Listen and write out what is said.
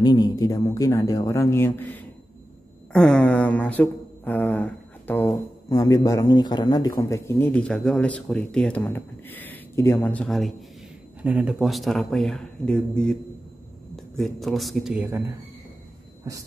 Ini tidak mungkin ada orang yang masuk atau mengambil barang ini karena di komplek ini dijaga oleh security ya teman-teman. Jadi aman sekali. Dan ada poster apa ya, The Beatles gitu ya kan.